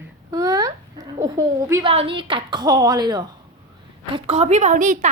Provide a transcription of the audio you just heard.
ฮะโอ้โหพี่บาวนี่กัดคอเลยเหรอ กัดคอพี่บาวนี่ต